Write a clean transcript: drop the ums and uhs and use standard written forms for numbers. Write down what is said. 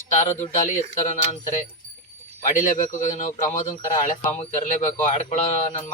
ಎಷ್ಟಾರು ದುಡ್ಡಲ್ಲಿ ಎತ್ತರನ ಅಂತಾರೆ. ಹೊಡಿಲೇಬೇಕು ನಾವು ಪ್ರಮೋದನ್ ಕರ ಹಳೆ ಫಾರ್ಮಿಗೆ ತರಲೇಬೇಕು. ಆಡ್ಕೊಳ್ಳೋ ನನ್ನ.